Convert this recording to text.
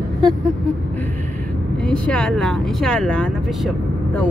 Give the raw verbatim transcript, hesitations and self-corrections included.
إن شاء الله، إن شاء الله أنا في الشغل.